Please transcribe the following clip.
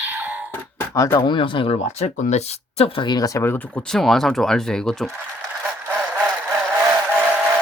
아, 일단 오늘 영상 이걸로 마칠 건데 진짜 부탁이니까 제발 이거 좀 고치는 거 아는 사람 좀 알려주세요. 이거 좀.